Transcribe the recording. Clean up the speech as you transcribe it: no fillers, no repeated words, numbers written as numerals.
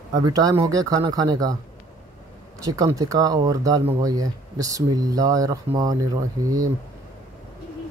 अभी टाइम हो गया खाना खाने का। चिकन टिक्का और दाल मंगवाई है। बिस्मिल्लाहिर्रहमानिर्रहीम।